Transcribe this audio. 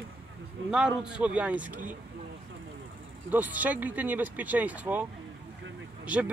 Naród słowiański dostrzegli to niebezpieczeństwo, żeby